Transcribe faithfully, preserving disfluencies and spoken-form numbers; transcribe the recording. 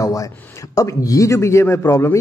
हुआ है। अब ये जो B G M I problem है।